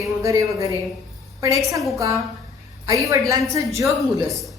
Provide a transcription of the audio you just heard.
वगैरे वगैरे. पण एक सांगू का, आई वडिलांचं जग मुलं असतं.